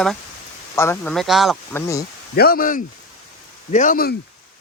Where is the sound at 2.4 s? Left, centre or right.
Left.